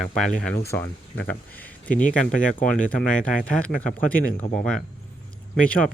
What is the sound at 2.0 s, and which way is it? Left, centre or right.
Speech, left.